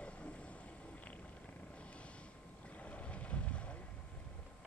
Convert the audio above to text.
(no speech)